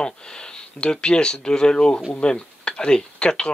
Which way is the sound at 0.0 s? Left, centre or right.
Centre.